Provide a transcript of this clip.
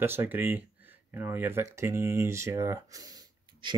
Disagree. You know, your Victinis, your